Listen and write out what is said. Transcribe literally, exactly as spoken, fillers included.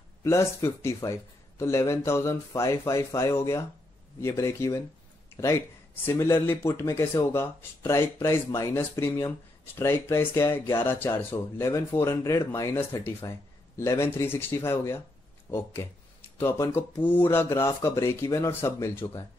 plus fifty five, तो eleven thousand five five five हो गया ये break even, right. Similarly put में कैसे होगा, strike price minus premium, strike price क्या है ग्यारह चार सौ, eleven four hundred minus thirty five, eleven three sixty five हो गया। ओके, तो अपन को पूरा ग्राफ का ब्रेक इवन और सब मिल चुका है।